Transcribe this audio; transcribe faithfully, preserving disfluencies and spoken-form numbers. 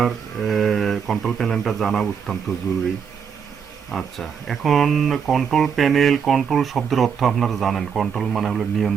Control প্যানেলটা জানা অত্যন্ত জরুরি। আচ্ছা, এখন control panel, control শব্দের অর্থ আপনারা জানেন, কন্ট্রোল মানে হলো নিয়ন্ত্রণ।